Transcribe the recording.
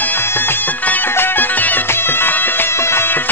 (no speech)